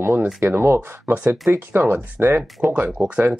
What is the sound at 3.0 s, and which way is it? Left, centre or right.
Speech, centre.